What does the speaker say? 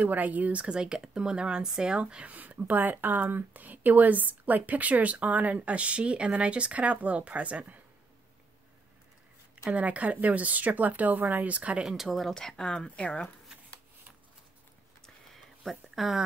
What I use because I get them when they're on sale, but it was like pictures on a sheet, and then I just cut out the little present, and then I cut, there was a strip left over, and I just cut it into a little arrow. But